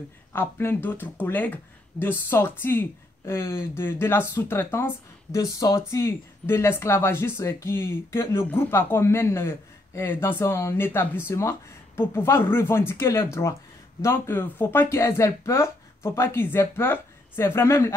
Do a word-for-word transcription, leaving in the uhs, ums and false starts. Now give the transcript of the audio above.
À plein d'autres collègues de sortir euh, de, de la sous-traitance, de sortir de l'esclavagisme qui, que le groupe Accor mène euh, dans son établissement pour pouvoir revendiquer leurs droits. Donc, il ne faut pas qu'ils aient peur, ne faut pas qu'ils aient peur. C'est vraiment.